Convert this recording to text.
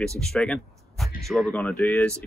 Basic striking. So what we're going to do is,